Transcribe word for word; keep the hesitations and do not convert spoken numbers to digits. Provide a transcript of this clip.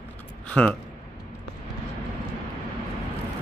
Huh.